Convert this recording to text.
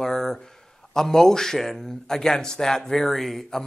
Emotion against that very